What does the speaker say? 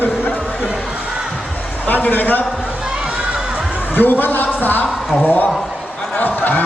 บ้านอยู่ไหนครับ อยู่พระราม3 โอ้โห